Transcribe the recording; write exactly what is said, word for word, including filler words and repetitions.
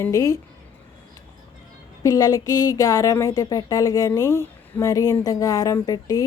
అండి. పిల్లలకి గారం అయితే పెట్టాలి కానీ మరి ఇంత గారం పెట్టి.